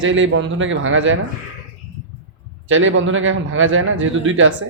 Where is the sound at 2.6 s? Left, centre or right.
Right.